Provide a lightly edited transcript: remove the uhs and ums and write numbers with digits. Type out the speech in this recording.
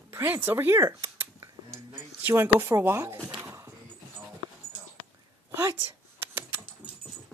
Prince, over here. Do you want to go for a walk? What?